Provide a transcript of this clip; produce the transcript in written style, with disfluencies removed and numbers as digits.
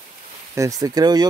Creo yo.